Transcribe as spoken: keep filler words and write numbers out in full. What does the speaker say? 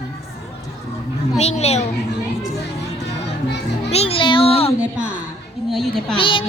วิ่งเร็ว วิ่งเร็ว กินเนื้ออยู่ในป่า กินเนื้ออยู่ในป่า วิ่ง